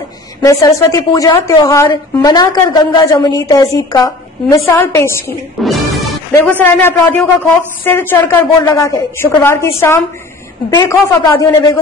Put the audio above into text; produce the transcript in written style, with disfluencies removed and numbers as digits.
में सरस्वती पूजा त्योहार मनाकर गंगा जमुनी तहजीब का मिसाल पेश की। बेगूसराय में अपराधियों का खौफ सिर चढ़कर बोर्ड लगा के शुक्रवार की शाम बेखौफ अपराधियों ने।